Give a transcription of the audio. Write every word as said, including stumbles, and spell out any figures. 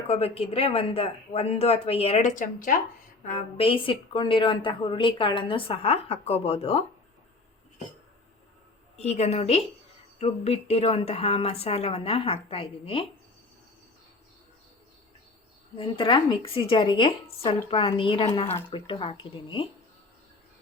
ಮಾಡ್ಕೋಬೇಕಿದ್ರೆ ಒಂದು ಒಂದು ಅಥವಾ ಎರಡು ಚಮಚ ಬೇಯಿಸಿಟ್ಕೊಂಡಿರುವಂಥ ಹುರುಳಿಕಾಳನ್ನು ಸಹ ಹಾಕ್ಕೋಬೋದು. ಈಗ ನೋಡಿ, ರುಬ್ಬಿಟ್ಟಿರುವಂತಹ ಮಸಾಲವನ್ನು ಹಾಕ್ತಾಯಿದ್ದೀನಿ. ನಂತರ ಮಿಕ್ಸಿ ಜಾರಿಗೆ ಸ್ವಲ್ಪ ನೀರನ್ನು ಹಾಕಿಬಿಟ್ಟು ಹಾಕಿದ್ದೀನಿ.